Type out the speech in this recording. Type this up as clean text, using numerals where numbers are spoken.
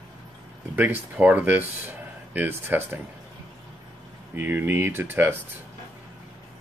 The biggest part of this is testing. You need to test.